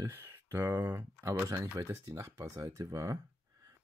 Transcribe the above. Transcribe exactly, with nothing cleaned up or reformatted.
Ist da, aber wahrscheinlich, weil das die Nachbarseite war.